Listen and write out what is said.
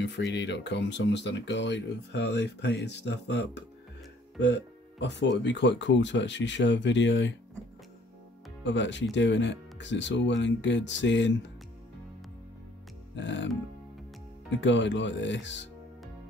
3d.com, someone's done a guide of how they've painted stuff up, but I thought it'd be quite cool to actually show a video of actually doing it, because it's all well and good seeing a guide like this.